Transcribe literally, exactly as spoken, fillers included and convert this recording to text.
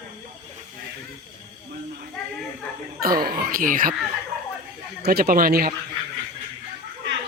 โอเคครับ ก็จะประมาณนี้ครับ